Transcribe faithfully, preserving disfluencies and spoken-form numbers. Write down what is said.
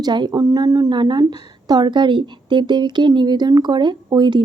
যায় অন্যান্য নানান তরকারি দেবদেবীকে নিবেদন করে ওই দিন।